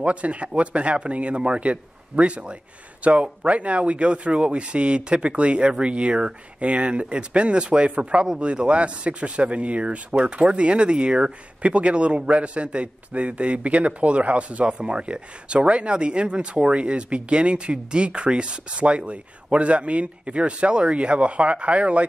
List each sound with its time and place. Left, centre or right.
0.0 s speech: right